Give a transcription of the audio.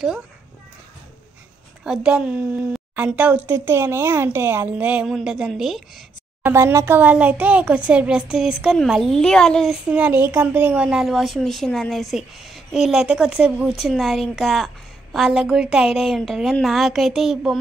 వద్ద అంతా ఉత్తుతేనే అంటే అందులో ఏముండదండి. మా బన్నక్క వాళ్ళు అయితే కొద్దిసేపు రెస్ట్ తీసుకొని మళ్ళీ ఆలోచిస్తున్నారు ఏ కంపెనీ కొనాలి వాషింగ్ మిషన్ అనేసి. వీళ్ళైతే కొద్దిసేపు కూర్చున్నారు, ఇంకా వాళ్ళకు కూడా టైర్డ్ అయి ఉంటారు. కానీ నాకైతే ఈ బొమ్మ.